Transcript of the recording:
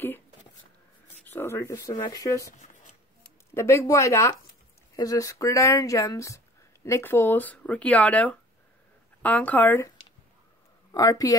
So those are just some extras. The big boy I got is this Gridiron Gems, Nick Foles, rookie auto, on card, RPA.